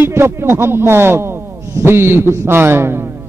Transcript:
Of Muhammad, see Hussain.